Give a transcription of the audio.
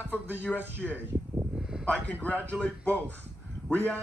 Of the USGA, I congratulate both Rhian.